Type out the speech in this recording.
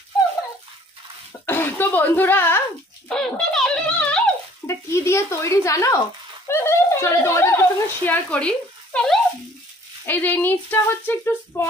তো বন্ধুরা, এটা কি দিয়ে তৈরি জানো? চলো তোমাদের সঙ্গে শেয়ার করি। এই যে নিচটা হচ্ছে একটু।